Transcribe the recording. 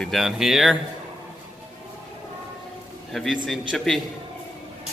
Down here. Have you seen Chippy?